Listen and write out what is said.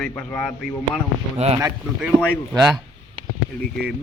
પાછો આ તો એવો માણસ હતો. નાચનું તેણું આવ્યું. એટલે કે.